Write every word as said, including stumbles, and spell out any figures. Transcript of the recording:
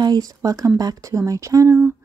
Guys, welcome back to my channel.